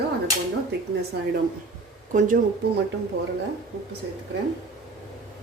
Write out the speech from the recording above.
அது கொஞ்சம் திக்னஸ் ஆகிடும். கொஞ்சம் உப்பு மட்டும் போடலை, உப்பு சேர்த்துக்கிறேன்.